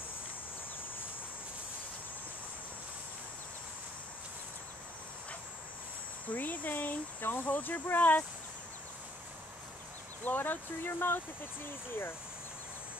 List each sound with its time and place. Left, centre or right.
6.2 s speech: left
10.2 s speech: left